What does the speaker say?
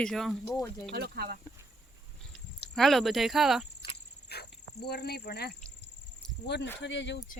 છે. બહુ જ. હલો ખાવા. હાલો બધાય ખાવા. બોર નહીં પણ હા, બોર ને ઠરિયા જેવું જ છે.